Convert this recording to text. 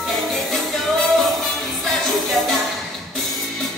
Я не сложу в годах.